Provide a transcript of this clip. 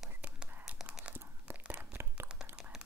Quest'inverno, se non settembre, ottobre, novembre.